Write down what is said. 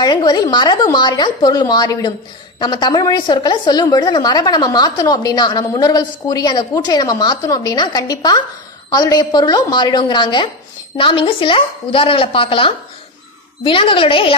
வழங்குவதில் மரபு மாறினால் பொருள் மாறிவிடும். நம்ம தமிழ் மொழி சொற்களை சொல்லும் பொழுது அந்த மரபை நம்ம மாத்தணும் அப்படின்னா, நம்ம முன்னோர்கள் கூறிய அந்த கூற்றை நம்ம மாத்தணும் அப்படின்னா கண்டிப்பா அதனுடைய பொருளும் மாறிடுங்கிறாங்க. நாம் இங்கு சில உதாரணங்களை பார்க்கலாம். விலங்குகளுடைய